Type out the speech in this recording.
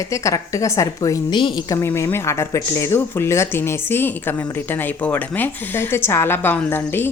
అయితే కరెక్ట్గా సరిపోయింది. ఇక మేమేమి ఆర్డర్ పెట్టలేదు, ఫుల్గా తినేసి ఇక మేము రిటర్న్ అయిపోవడమే. ఫుడ్ అయితే చాలా బాగుందండి.